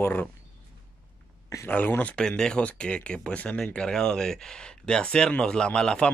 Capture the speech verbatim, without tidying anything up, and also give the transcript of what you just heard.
Por algunos pendejos que, que pues se han encargado de, de hacernos la mala fama.